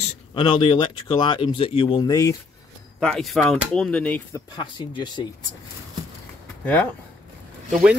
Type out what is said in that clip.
And all the electrical items that you will need. That is found underneath the passenger seat. Yeah. The